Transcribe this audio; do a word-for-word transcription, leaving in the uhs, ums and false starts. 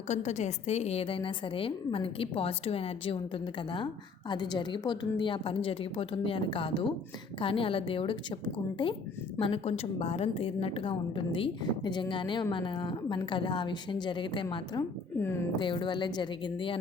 నమ్మకంతో చేస్తే ఏదైనా సరే మనకి పాజిటివ్ ఎనర్జీ ఉంటుంది కదా, అది జరిగిపోతుంది, ఆ పని జరిగిపోతుంది అని కాదు, కానీ అలా దేవుడికి చెప్పుకుంటే మనకు కొంచెం భారం తీరినట్టుగా ఉంటుంది. నిజంగానే మన మనకు అది ఆ విషయం జరిగితే మాత్రం దేవుడి వల్లే జరిగింది అని.